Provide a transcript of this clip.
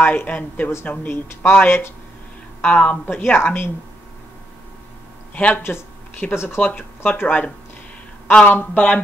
And there was no need to buy it. But yeah, I mean, just keep as a collector item. But I'm